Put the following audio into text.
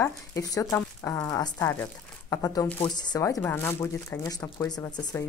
И все там оставят. А потом после свадьбы она будет, конечно, пользоваться своими.